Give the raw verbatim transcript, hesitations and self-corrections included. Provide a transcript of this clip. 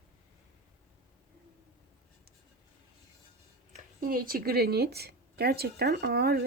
Yine içi granit. Gerçekten ağır ve